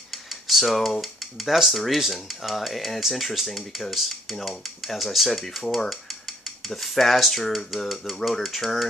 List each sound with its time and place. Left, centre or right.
0.1 s cutlery: centre
1.0 s speech: centre